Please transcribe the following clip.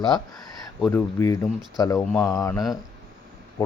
ഒരു വീടും സ്ഥലവുമാണ്.